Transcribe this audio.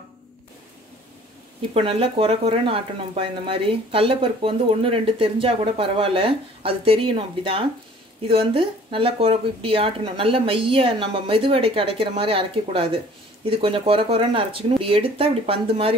இப்போ நல்லா கொர கொரன்னு ஆட்டணும்ப்பா. இந்த மாதிரி கடலப்பருப்பு வந்து 1 2 தெரிஞ்சால் கூட பரவாயில்ல, அது தெரியணும். அப்படி தான் இது வந்து நல்லா கொர இப்படி ஆட்டணும். நல்லா மைய நம்ம மெதுவடைக்கு அடைக்கிற மாதிரி அரைக்கக்கூடாது. இது கொஞ்சம் கொர கொரன்னு அரைச்சிக்கணும். இப்படி எடுத்தால் இப்படி பந்து மாதிரி.